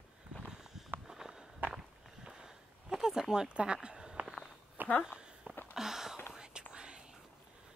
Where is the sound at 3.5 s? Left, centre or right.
Right.